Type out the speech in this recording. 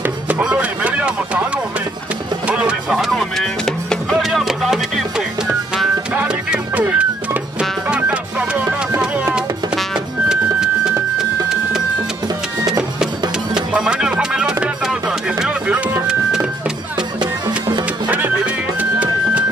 Olórí Mariam ṣàánú mi, olórí ṣàánú mi. Mariam ta ni kí n pè, ta ni kí n pè? Bá a sọ fún ọ, bá a sọ fún ọ. Màmá ní o fún mi 100,000 00 33.